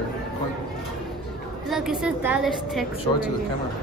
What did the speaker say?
Look, it says Dallas, Texas. Show it to the camera.